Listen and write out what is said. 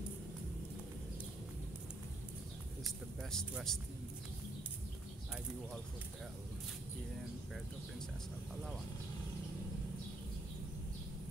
Is the Best Westin Ivywall Hotel in Puerto Princesa, Palawan.